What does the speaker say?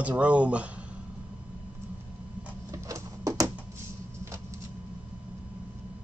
Rome.